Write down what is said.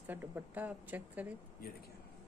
इसका दुपट्टा आप चेक करें। ये देखिए।